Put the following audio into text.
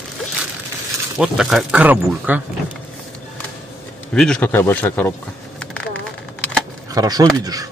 Вот такая коробулька. Видишь, какая большая коробка? Да. Хорошо видишь?